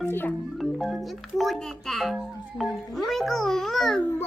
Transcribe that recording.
티야. 고대다. 엄마 이거 엄마.